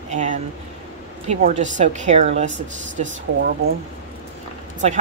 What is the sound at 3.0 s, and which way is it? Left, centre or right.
Speech, right.